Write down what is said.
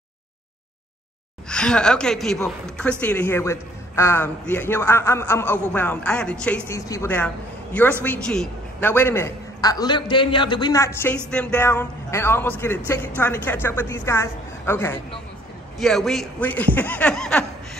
Okay, people, Christina here with, yeah, you know, I'm overwhelmed. I had to chase these people down. Your Sweet Jeep. Now, wait a minute. Danielle, did we not chase them down and almost get a ticket trying to catch up with these guys? Okay. Yeah, we.